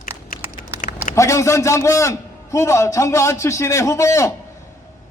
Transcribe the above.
박영선 장관 출신의 후보.